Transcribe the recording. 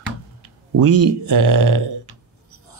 و.